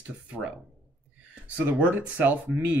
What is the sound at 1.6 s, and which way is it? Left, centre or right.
Speech, right.